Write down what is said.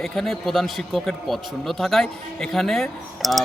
এখানে প্রধান শিক্ষকের পদ শূন্য থাকায় এখানে।